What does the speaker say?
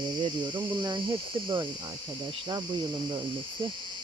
Veriyorum. Bunların hepsi bölme arkadaşlar. Bu yılın bölmesi.